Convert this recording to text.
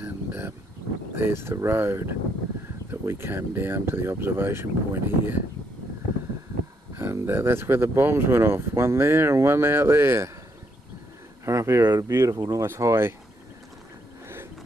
And there's the road that we came down to the observation point here. And that's where the bombs went off. One there and one out there. We're up here at a beautiful, nice high.